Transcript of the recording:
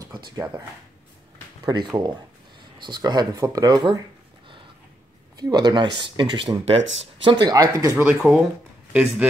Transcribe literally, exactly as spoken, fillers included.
Put together. Pretty cool. So let's go ahead and flip it over. A few other nice, interesting bits. Something I think is really cool is this.